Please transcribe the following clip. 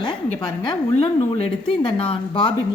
இங்கே பாருங்கள், உள்ளன் நூல் எடுத்து இந்த நான் பாபின்.